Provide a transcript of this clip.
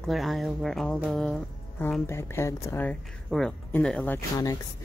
Aisle where all the backpacks are, or in the electronics.